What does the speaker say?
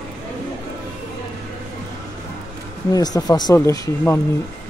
Nu este fasole și m-am.